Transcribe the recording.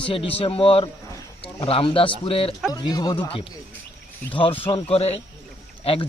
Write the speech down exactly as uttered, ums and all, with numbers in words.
December রামদাসপুরের গৃহবধূকে ধর্ষণ করে এক।